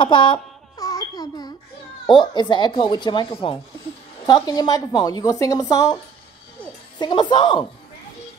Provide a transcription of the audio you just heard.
Pop. Hi, Papa. Oh, it's an echo with your microphone. Talk in your microphone. You gonna sing him a song? Sing him a song.